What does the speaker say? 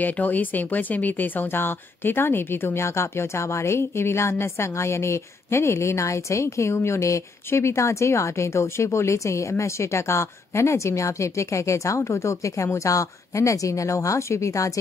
ဒေါ်အေးစိန်ပွဲချင်းပြီးသေဆုံးကြောင်း ဒေသနေပြည်သူများကပြောကြားပါတယ်။ ဧပြီလ25ရက်နေ့ညနေ4နာရီချိန် ခင်ဦးမြို့နယ်ရွှေပြည်သာကျေးရွာအတွင်းသို့ ရွှေဘိုလေးချင်းရေးအမှတ်၈တပ်က လက်နက်ကြီးများဖြင့်ပစ်ခတ်ခဲ့ကြောင်း၊ ထို့သောပစ်ခတ်မှုကြောင့် လက်နက်ကြီးနှလုံးဟာ ရွှေပြည်သာကျေး